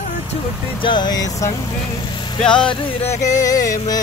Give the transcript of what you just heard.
छूट जाए संग प्यार रहे। मैं।